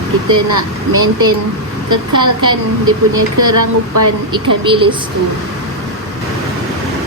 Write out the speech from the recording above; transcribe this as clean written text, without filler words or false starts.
Kita nak maintain, kekalkan dia punya kerangupan ikan bilis tu.